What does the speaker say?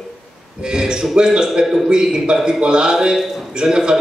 Su questo aspetto qui in particolare bisogna fare